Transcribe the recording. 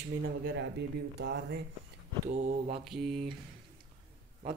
पश्मीना वगैरह अभी अभी उतार रहे हैं। तो बाकी।